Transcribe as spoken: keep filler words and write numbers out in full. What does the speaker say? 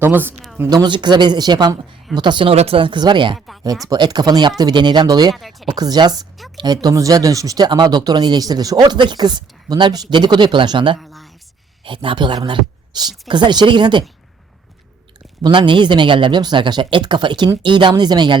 Domuz, domuzcuk kıza benze- şey yapan, mutasyona uğratılan kız var ya. Evet, bu et kafanın yaptığı bir deneyden dolayı o kızcağız evet domuzcuğa dönüşmüştü ama doktor onu iyileştirdi. Şu ortadaki kız. Bunlar bir dedikodu yapıyorlar şu anda. Evet, ne yapıyorlar bunlar? Şşt, kızlar içeri girin hadi. Bunlar neyi izlemeye geldiler biliyor musunuz arkadaşlar? Et Kafa ikinin idamını izlemeye geldiler.